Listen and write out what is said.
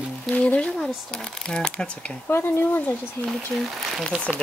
Yeah, there's a lot of stuff. Yeah, that's okay. Where are the new ones I just handed you? That's a